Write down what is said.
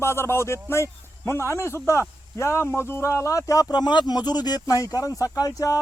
बाजारभाव देत नाही, म्हणून आम्ही सुद्धा या मजुराला त्या प्रमाणात मजुरी देत नाही. कारण सकाळच्या